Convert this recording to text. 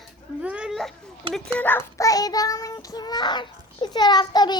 Böyle bir tarafta Eda'nınkiler, bir tarafta benim.